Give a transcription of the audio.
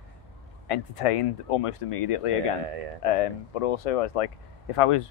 entertained almost immediately again. Yeah, but also I was like, if I was